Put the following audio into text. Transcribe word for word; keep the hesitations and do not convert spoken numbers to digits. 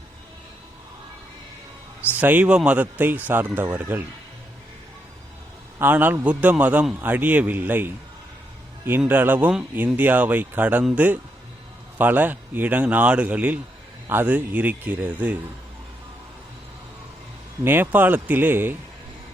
சைவ மதத்தை சார்ந்தவர்கள். ஆனால் புத்த மதம் அழியவில்லை. இன்றளவும் இந்தியாவை கடந்து பல இட நாடுகளில் அது இருக்கிறது. நேபாளத்திலே.